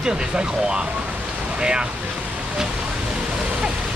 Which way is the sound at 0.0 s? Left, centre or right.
Right.